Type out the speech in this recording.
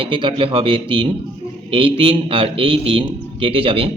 একে কাটলে হবে 3, এই 3 আর এই 3 কেটে যাবে।